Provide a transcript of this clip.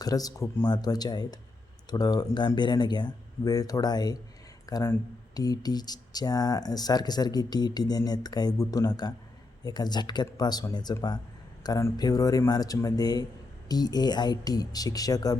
खरंच खूप महत्त्वाचे आहेत. थोडं गांभीर्यानं घ्या, वेळ थोडा आहे, कारण TETच्या सारखी सारखी TET देण्यात काही गुंतू नका. एका झटक्यात पास होण्याचं पहा, कारण फेब्रुवारी मार्चमध्ये TAIT शिक्षक.